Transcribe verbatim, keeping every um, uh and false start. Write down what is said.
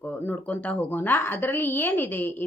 ನೋಡ್ಕೊತಾ ಹೋಗೋಣ. ಅದರಲ್ಲಿ ಏನಿದೆ?